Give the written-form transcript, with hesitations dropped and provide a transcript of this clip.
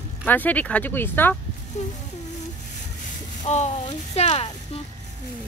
마셀이 가지고 있어? แซ่บ.